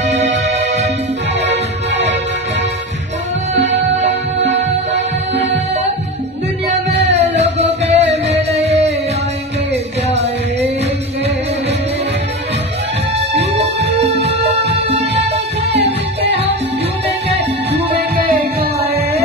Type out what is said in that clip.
दुनिया में लोगों के मेले आएंगे जाएंगे, मिलके हम झूमेंगे झूमेंगे गाएंगे।